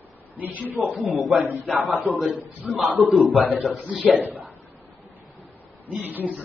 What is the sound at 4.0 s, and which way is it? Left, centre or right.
Speech, right.